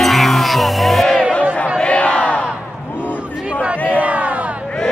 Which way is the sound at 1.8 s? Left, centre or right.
Left.